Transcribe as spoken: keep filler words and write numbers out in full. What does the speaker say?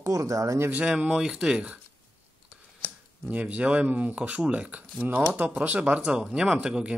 Kurde, ale nie wziąłem moich tych. Nie wziąłem koszulek. No to proszę bardzo, nie mam tego.